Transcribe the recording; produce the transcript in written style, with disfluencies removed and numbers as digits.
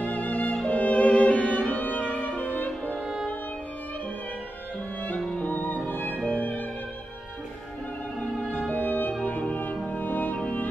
(no speech)